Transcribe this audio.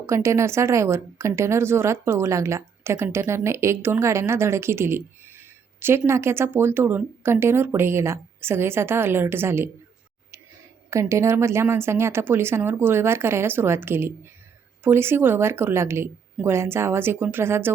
कंटेनरचा driver container जोरात पळवू लागला. त्या कंटेनरने एक दोन गाड्यांना धडकही दिली. चेक नाक्याचा पोल तोडून कंटेनर पुढे गेला. सगळेच आता अलर्ट झाले. कंटेनरमधल्या माणसांनी आता पोलिसांवर गोळीबार करायला सुरुवात केली. पोलीसही गोळीबार करू लागले. गोळ्यांचा आवाज ऐकून प्रसाद.